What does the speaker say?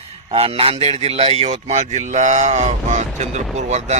नांदेड जिल्हा, यवतमाळ जिल्हा, चंद्रपूर, Wardha.